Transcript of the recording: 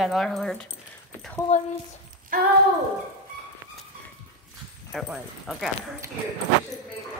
Got all her toys. Oh! I'll grab her. Cute. You should make.